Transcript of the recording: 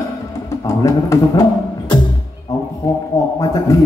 เอาแล้วครับท่านผู้ชมครับ เอาทองออกมาจากหีบ